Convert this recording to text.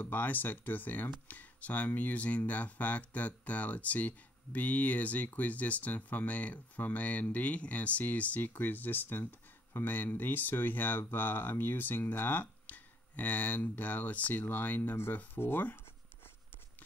Bisector theorem. So I'm using the fact that let's see, B is equidistant from A and D, and C is equidistant from A and D. So we have I'm using that, and let's see, line number 4.